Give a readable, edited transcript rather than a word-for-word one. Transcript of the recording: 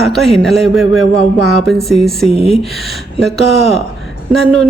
ก็เห็นอะไรแววๆวาวๆเป็นสีสีๆแล้วก็นั่นนู่น